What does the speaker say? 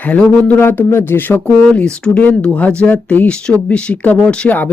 Hello বন্ধুরা, তোমরা যে সকল স্টুডেন্ট 2023-24 শিক্ষাবর্ষে।